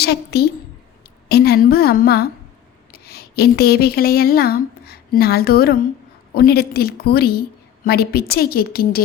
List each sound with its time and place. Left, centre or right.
0.0 s a woman's voice: left